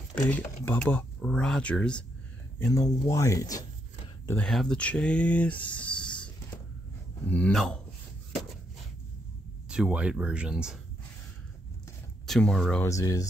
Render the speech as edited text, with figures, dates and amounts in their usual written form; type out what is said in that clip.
Big Bubba Rogers in the white. Do they have the chase? No. Two white versions. Two more Rosies.